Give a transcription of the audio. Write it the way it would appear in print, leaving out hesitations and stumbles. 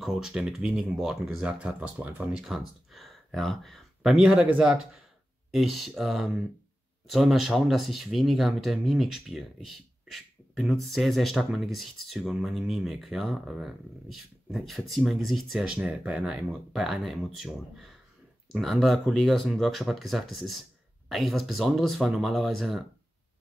Coach, der mit wenigen Worten gesagt hat, was du einfach nicht kannst. Ja. Bei mir hat er gesagt, ich soll mal schauen, dass ich weniger mit der Mimik spiele. Ich benutze sehr, sehr stark meine Gesichtszüge und meine Mimik. Ja, aber ich verziehe mein Gesicht sehr schnell bei einer Emotion. Ein anderer Kollege aus dem Workshop hat gesagt, das ist eigentlich was Besonderes, weil normalerweise